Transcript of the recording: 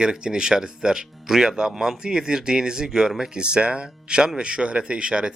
Gerektiğini işaret eder. Rüyada mantı yedirdiğinizi görmek ise şan ve şöhrete işaret.